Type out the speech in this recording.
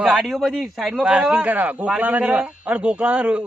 ગાડીઓ બધી સાઈડમાં પાર્કિંગ કરાવવા ગોકલાના પાર્કિંગ કરાવવા. અને ગોકલાના.